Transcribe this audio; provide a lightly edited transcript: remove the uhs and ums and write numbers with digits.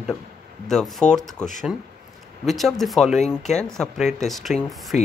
The fourth question, which of the following can separate a string feed?